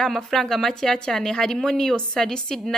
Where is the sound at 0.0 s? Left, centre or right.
Centre.